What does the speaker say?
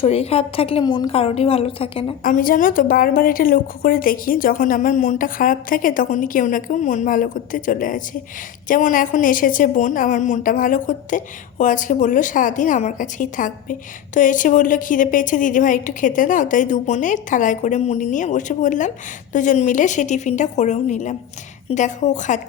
শরীর খারাপ থাকলে মন কারোরই ভালো থাকে না। আমি জানো তো বারবার এটা লক্ষ্য করে দেখি, যখন আমার মনটা খারাপ থাকে তখনই কেউ না কেউ মন ভালো করতে চলে আসে। যেমন এখন এসেছে বোন আমার মনটা ভালো করতে। ও আজকে বললো সারাদিন আমার কাছেই থাকবে। তো এসে বললো খিদে পেয়েছে দিদিভাই, একটু খেতে দাও। তাই দু বোনে থালায় করে মুড়ি নিয়ে বসে পড়লাম, দুজন মিলে সে টিফিনটা করেও নিলাম। দেখো ও খাচ্ছে।